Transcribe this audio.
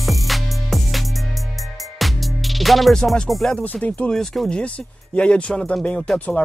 Já na versão mais completa você tem tudo isso que eu disse, e aí adiciona também o teto solar.